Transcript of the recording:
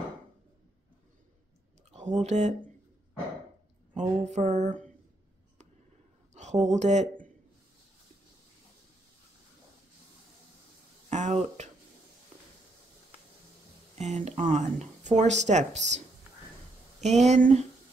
Hold it, over, hold it, out, and on. 4 steps. In,